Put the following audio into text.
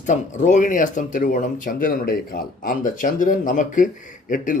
ரோகிணி அஸ்தம் திருவோணம் சந்திரனுடைய கால். அந்த சந்திரன் நமக்கு 8இல்.